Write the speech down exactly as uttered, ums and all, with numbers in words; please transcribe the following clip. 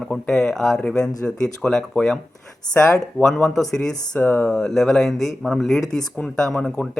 అనుకుంటే ఆ revenge తీర్చుకోలేకపోయాం. Sad. One వన్తో series level అయింది. మనం లీడ్ తీసుకుంటామనుకుంటే.